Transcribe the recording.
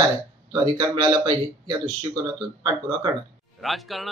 आहे तो अधिकार मिळाला पाहिजे या दृष्टिकोनातून पाठपुरावा करणार. राजकारणा.